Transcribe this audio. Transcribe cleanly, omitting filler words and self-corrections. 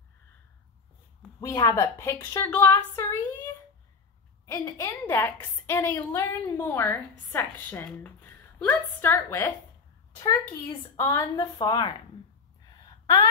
We have a picture glossary, an index, and a learn more section. Let's start with Turkeys on the Farm.